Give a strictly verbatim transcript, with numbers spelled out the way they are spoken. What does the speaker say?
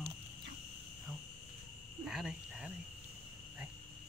Không. Thả đi, thả đi. Đây.